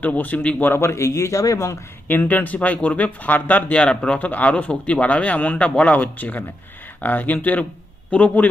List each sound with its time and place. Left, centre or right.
0.0 s speech: left
0.7 s speech: left
2.0 s speech: left
3.8 s a man's voice: left
4.2 s a man's voice: left
6.0 s speech: left
8.1 s a man's voice: left